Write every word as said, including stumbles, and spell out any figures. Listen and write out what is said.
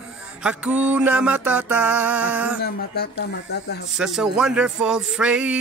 Hakuna Matata. Hakuna Matata, Matata, Hakuna. Such a wonderful phrase.